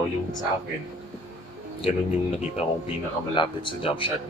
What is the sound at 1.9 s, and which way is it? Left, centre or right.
Speech, left.